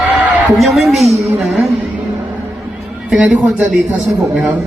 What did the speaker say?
ผมยังไม่มีนะ ยังไงทุกคนจะ retouch ให้ผมไหมครับ?